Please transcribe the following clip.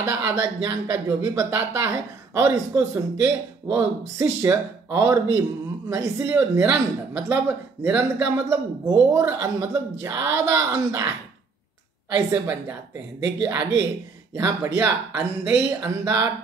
आधा आधा ज्ञान का जो भी बताता है, और इसको सुन के वो शिष्य और भी, इसलिए निरंध मतलब, निरंध का मतलब घोर मतलब ज़्यादा अंधा है, ऐसे बन जाते हैं। देखिए आगे यहाँ बढ़िया, अंधे अंधा।